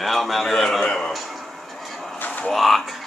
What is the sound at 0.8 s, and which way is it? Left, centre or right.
Speech, left.